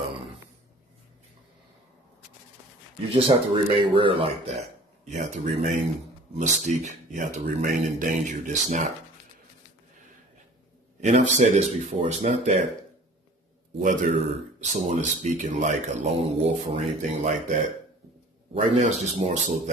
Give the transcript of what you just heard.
You just have to remain rare like that. You have to remain mystique. You have to remain endangered. It's not, and I've said this before, it's not that whether someone is speaking like a lone wolf or anything like that. Right now, it's just more so that.